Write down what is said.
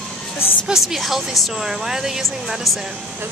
This is supposed to be a healthy store. Why are they using medicine?